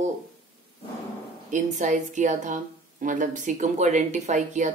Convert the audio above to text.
Incise किया था, मतलब सीकम को आइडेंटिफाई किया।